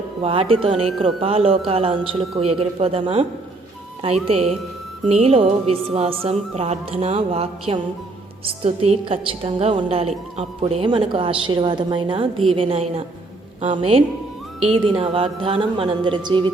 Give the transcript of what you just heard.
వాటితోనే కృపాలోకాల అంచులకు ఎగిరిపోదామా? అయితే నీలో విశ్వాసం, ప్రార్థన, వాక్యం, స్తుతి ఖచ్చితంగా ఉండాలి. అప్పుడే మనకు ఆశీర్వాదమైన దీవెనైన. ఆమేన్. ఈ దిన వాగ్దానం మనందరి జీవితం.